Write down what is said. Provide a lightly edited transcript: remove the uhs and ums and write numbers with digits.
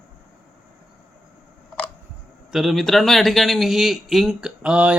तर मित्रांनो, या ठिकाणी मी ही इंक